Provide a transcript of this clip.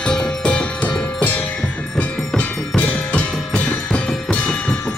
(no speech)